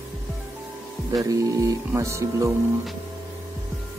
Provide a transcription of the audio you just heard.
Dari masih belum.